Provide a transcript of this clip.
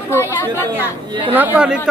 Kenapa?